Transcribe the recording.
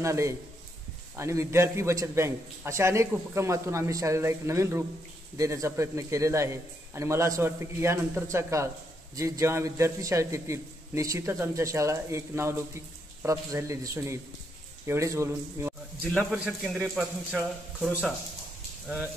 वाचनालय आणि विद्यार्थी बचत बँक अशा अनेक उपक्रमातून आम्ही शाळेला एक नवीन रूप देण्याचा प्रयत्न केलेला आहे. आणि मला असं वाटतं की यानंतरचा काळ जेव्हा विद्यार्थी शाळेत येतील, निश्चितच आमच्या शाळा एक नावलौकिक प्राप्त झालेली दिसून येईल. एवढेच बोलून मी जिल्हा परिषद केंद्रीय प्राथमिक शाळा खरोसा.